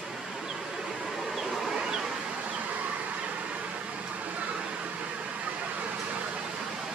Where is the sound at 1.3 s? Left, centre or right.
Centre.